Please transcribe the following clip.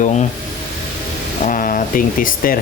Yung ating tester.